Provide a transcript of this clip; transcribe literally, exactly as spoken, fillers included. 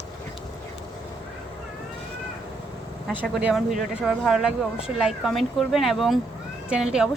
আশা করি আমার ভিডিওটা সবার ভালো লাগবে। অবশ্যই লাইক, কমেন্ট করবেন এবং চ্যানেলটি অবশ্যই।